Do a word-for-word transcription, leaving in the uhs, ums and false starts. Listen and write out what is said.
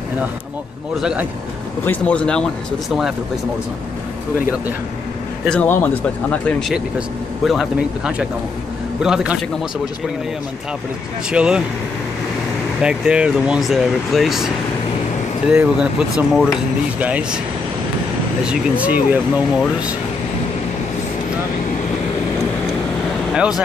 And uh, the motors, I, I replaced the motors in that one, so this is the one I have to replace the motors on. So we're gonna get up there. There's an alarm on this, but I'm not clearing shit because we don't have to make the contract no more. We don't have the contract no more, so we're just putting in the motors. I am on top of the chiller. Back there, the ones that I replaced. Today we're gonna put some motors in these guys. As you can see, we have no motors. I also